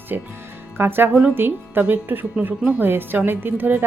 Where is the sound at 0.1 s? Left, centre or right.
Right.